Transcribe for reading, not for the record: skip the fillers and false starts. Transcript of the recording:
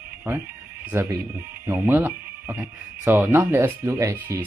Alright, it's a bit normal lah. Okay, so now let us look at his